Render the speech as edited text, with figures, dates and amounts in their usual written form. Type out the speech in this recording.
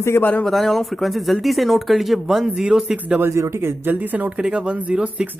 के बारे में बताने वाला हूँ। फ्रीक्वेंसी जल्दी से नोट कर लीजिए 10600, ठीक है, जल्दी से नोट करिएगा 106।